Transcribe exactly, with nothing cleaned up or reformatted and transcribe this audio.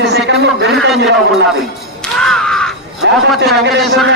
సెకండ్లు వెనుకంజలో ఉన్నది. మోపర్తి వెంకటేశ్వర.